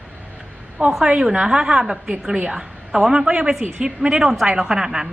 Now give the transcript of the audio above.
โอเคอยู่นะ ถ้าทาแบบเกลี่ยๆแต่ว่ามันก็ยังเป็นสีที่ไม่ได้โดนใจเราขนาดนั้น